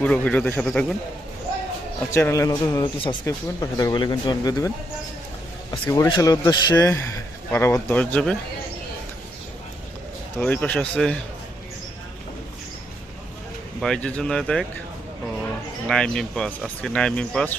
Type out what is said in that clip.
পুরো ভিডিওতে সাথে থাকবেন আর চ্যানেলে নতুন নতুন সাবস্ক্রাইব করবেন, পাশে থাকা বেল আইকনটি অন করে দেবেন। আজকে বরিশালের উদ্দেশ্যে পারাবত 10 যাবে। তো এই পাশে আছে বাইজের জন্য 1 ও নাইমিম 5। আজকে নাইমিম 5।